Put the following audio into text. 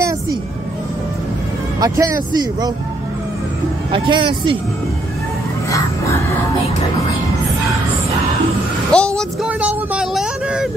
Can't see. I can't see, bro. I can't see. That one will make a great sound. Oh, what's going on with my lantern?